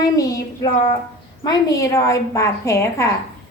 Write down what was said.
ไม่มีรอยบาดแผลค่ะ